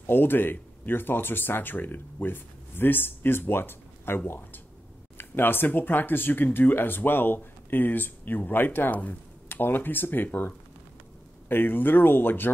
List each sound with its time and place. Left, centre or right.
0.0 s speech: left